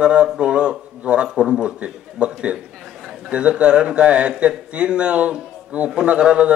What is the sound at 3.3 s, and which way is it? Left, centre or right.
Speech, right.